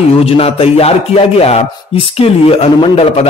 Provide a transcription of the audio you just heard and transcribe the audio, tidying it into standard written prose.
योजना तैयार किया गया। इसके लिए अनुमंडल।